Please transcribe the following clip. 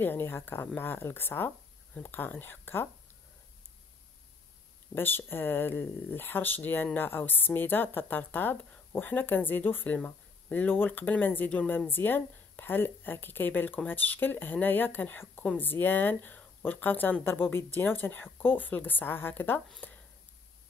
يعني هكا مع القصعه نبقى نحكها باش الحرش ديالنا او السميده تطرطاب، وحنا كنزيدو في الماء. من الأول قبل ما نزيدو الماء مزيان بحال كي كيبان لكم هذا الشكل هنايا كنحكو مزيان ونبقاو تنضربوا بيدينا وتنحكو في القصعه هكذا.